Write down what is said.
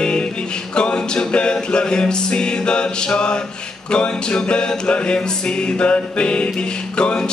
Baby, going to Bethlehem, see the child. Going to Bethlehem, see that baby. Going.